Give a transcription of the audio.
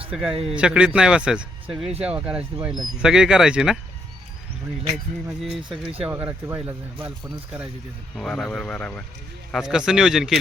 काय? छकडीत नाही बसायचं. सगळी सेवा करायची बैलाची. सगळी करायची ना? बैलाची म्हणजे सगळी सेवा करायची बैलाचं, बालपणच करायची त्याचं. बराबर. आज कसं नियोजन केलं?